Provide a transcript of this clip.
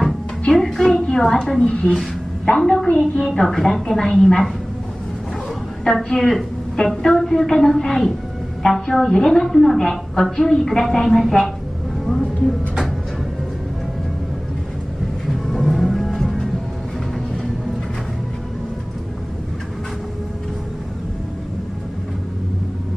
中腹駅を後にし、山麓駅へと下ってまいります。途中、鉄塔通過の際、多少揺れますのでご注意くださいませ。